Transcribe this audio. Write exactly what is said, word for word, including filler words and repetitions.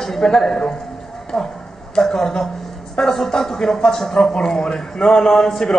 Di pennarello. Oh, d'accordo. Spero soltanto che non faccia troppo rumore. No, no, non si preoccupi.